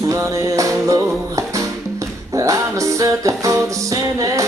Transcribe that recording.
Running low. I'm a sucker for the center.